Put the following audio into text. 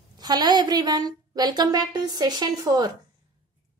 Hello everyone, welcome back to session 4.